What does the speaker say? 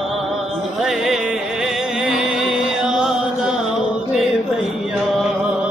है, आ जाओगे भैया।